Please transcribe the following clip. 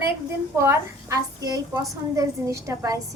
অনেকদিন পর আজকে এই পছন্দের জিনিসটা পাইছি।